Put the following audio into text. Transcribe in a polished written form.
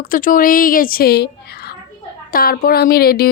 তো চলেই গেছে। তারপর আমি রেডি।